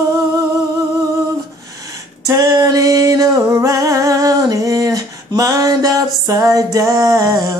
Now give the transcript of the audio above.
Turning around in mind upside down.